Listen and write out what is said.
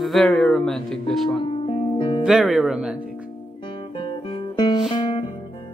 Very romantic, this one. Very romantic.